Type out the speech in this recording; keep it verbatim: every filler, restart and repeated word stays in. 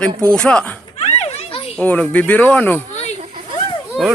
Yung pusa. Oh, nagbibiro ano. Oh,